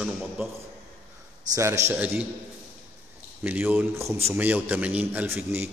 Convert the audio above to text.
ومطبخ. سعر الشقة دي 1,580,000 جنيه.